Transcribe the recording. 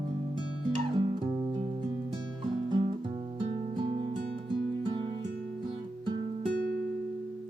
(no speech)